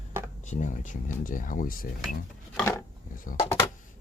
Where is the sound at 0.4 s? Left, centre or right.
Left.